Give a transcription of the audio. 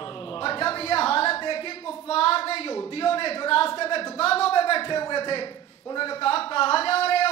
और जब ये हालत देखी कुफ्फार ने, यहूदियों ने जो रास्ते में दुकानों में बैठे हुए थे, उन्होंने कहा कहाँ जा रहे हो?